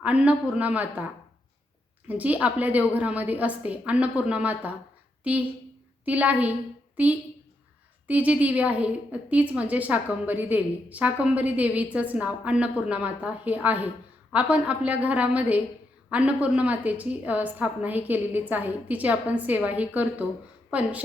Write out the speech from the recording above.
अन्नपूर्णा माता जी आपल्या देवघरामध्ये असते, अन्नपूर्णा माता, तिलाही ती ती जी देवी आहे तीच म्हणजे शाकंभरी देवी. शाकंभरी देवीचंच नाव अन्नपूर्णा माता हे आहे. आपण आपल्या घरामध्ये अन्नपूर्णा मातेची स्थापनाही केलेलीच आहे, तिची आपण सेवाही करतो. पण.